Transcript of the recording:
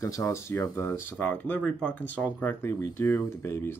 Going to tell us, do you have the cephalic delivery puck installed correctly? We do. The baby's